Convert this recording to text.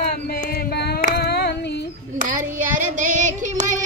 में भवानी। नरियर देखी।